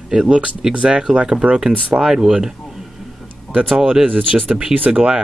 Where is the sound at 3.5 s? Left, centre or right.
Right.